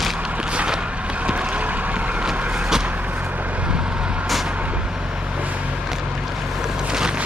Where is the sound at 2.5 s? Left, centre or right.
Centre.